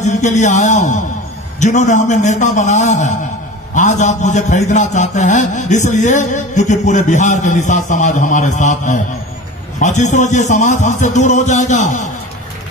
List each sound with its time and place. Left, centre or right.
0.0 s a man's voice: left